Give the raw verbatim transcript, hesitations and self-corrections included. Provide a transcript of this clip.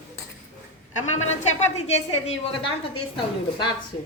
అమ్మ, మనం చపాతీ చేసేది ఒక దాంట్లో తీస్తాం చూడు బాక్స్.